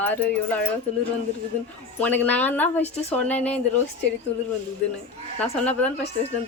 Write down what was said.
பாரு எவ்வளோ அழகாக துளிர் வந்துருக்குதுன்னு. உனக்கு நான் தான் ஃபஸ்ட்டு சொன்னேனே இந்த ரோஸ் செடி துளிர் வந்துருக்குதுன்னு. நான் சொன்னப்போ தான் ஃபஸ்ட்டு ஃபஸ்ட்டு.